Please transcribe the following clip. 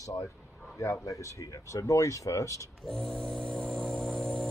Side, the outlet is here. So noise first.